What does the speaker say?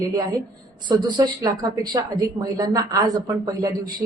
आहे. 67 लाखापेक्षा अधिक महिलांना आज आपण पहिल्या दिवशी.